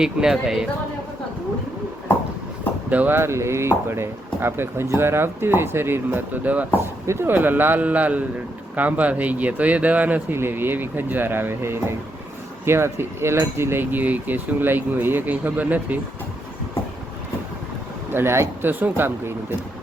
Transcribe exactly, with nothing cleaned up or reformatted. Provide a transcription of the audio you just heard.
ઠીક ના થાય. દવા લેવા કરતા ગોળી. દવા લેવી પડે. આપણે ખંજવાર આવતી હોય શરીરમાં તો દવા, મિત્રો, ઓલા લાલ લાલ કાંભા થઈ ગયા તો એ દવા નથી લેવી, એવી ખંજવાર આવે છે એને. કેવાથી એલર્જી લાગી હોય કે શું લાગ્યું હોય એ કંઈ ખબર નથી. અને આજ તો શું કામ કર્યું તે?